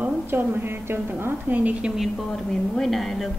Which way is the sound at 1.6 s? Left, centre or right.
Right.